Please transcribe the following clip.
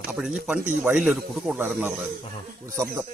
അപ്പോൾ ഈ പണ്ട് ഈ വയലിലൊരു കുടുക്കുണ്ടായിരുന്ന പറയുന്നത് ഒരു ശബ്ദം.